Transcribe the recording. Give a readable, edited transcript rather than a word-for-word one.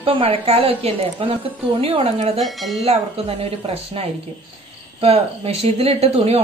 ഇപ്പം മഴക്കാലമൊക്കെയല്ലേ, അപ്പം നമുക്ക് തുണി ഉണങ്ങണത് എല്ലാവർക്കും തന്നെ ഒരു പ്രശ്നമായിരിക്കും. ഇപ്പം മെഷീനിലിട്ട് തുണി.